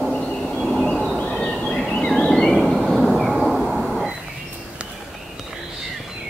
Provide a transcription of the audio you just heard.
(no speech)